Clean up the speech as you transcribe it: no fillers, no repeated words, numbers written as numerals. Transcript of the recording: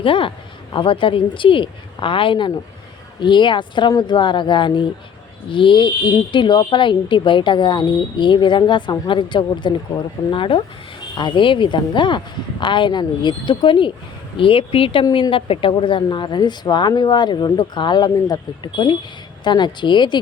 అవతరించి ఆయనను ఏ అస్త్రము ద్వారా కానీ, ఏ ఇంటి లోపల ఇంటి బయట కానీ ఏ విధంగా సంహరించకూడదని కోరుకున్నాడో అదే విధంగా ఆయనను ఎత్తుకొని ఏ పీఠం మీద పెట్టకూడదన్నారని స్వామివారి రెండు కాళ్ళ మీద పెట్టుకొని తన చేతి.